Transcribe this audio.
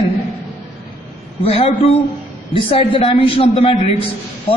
We have to decide the dimension of the matrix. For